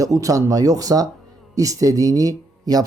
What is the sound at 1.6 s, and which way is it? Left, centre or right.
Speech, right.